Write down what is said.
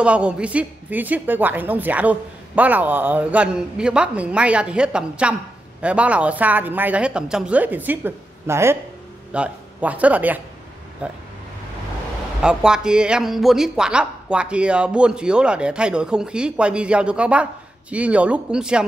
Bao gồm phí ship. Phí ship cái quạt này nó không rẻ thôi. Bác nào ở gần phía Bắc mình may ra thì hết tầm trăm. Đấy, bác nào ở xa thì may ra hết tầm 150 tiền ship rồi là hết. Đấy, quạt rất là đẹp. Đấy. Quạt thì em buôn ít quạt lắm. Quạt thì buôn chủ yếu là để thay đổi không khí, quay video cho các bác. Chứ nhiều lúc cũng xem.